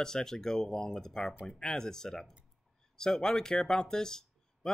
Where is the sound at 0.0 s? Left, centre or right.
Centre.